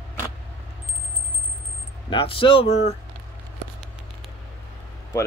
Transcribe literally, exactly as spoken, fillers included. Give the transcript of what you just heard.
Not silver, but